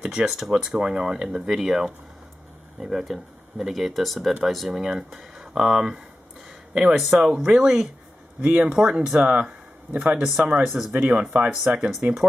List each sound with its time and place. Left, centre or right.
0.0 s speech: centre
8.4 s speech: right
10.6 s speech: centre
10.9 s speech: right
11.1 s speech: right